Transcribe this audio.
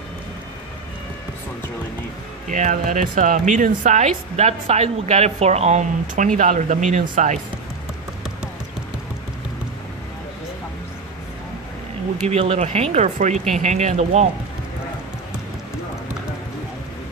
This one's really neat. Yeah, that is a medium size. That size we got it for $20, the medium size. We'll give you a little hanger for you can hang it on the wall.